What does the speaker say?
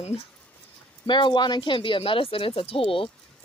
Marijuana can't be a medicine, it's a tool.